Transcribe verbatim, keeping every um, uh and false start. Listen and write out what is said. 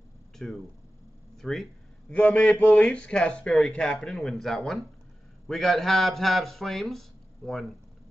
Two, three. The Maple Leafs, Kasperi Kapanen wins that one. We got Habs, Habs, Flames. One,